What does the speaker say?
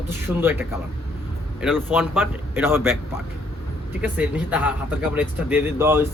কত সুন্দর একটা কালার। এটা হলো ফ্রন্ট পার্ট, এটা হবে ব্যাক পার্ট, ঠিক আছে? এর নিচে হাতের কাপড় এক্সট্রা দিয়ে দেওয়া হয়েছে।